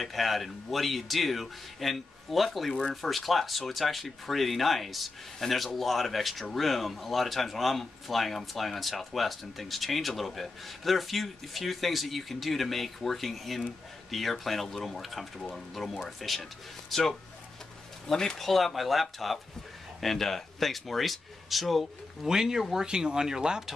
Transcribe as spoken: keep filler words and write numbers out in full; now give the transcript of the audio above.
iPad, and what do you do? And luckily we're in first class, so it's actually pretty nice, and there's a lot of extra room. A lot of times when I'm flying, I'm flying on Southwest, and things change a little bit. But there are a few, few things that you can do to make working in the airplane a little more comfortable and a little more efficient. So let me pull out my laptop, and uh, thanks, Maurice. So when you're working on your laptop,